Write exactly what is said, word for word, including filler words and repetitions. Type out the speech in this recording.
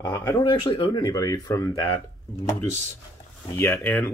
Uh, I don't actually own anybody from that Ludus yet, and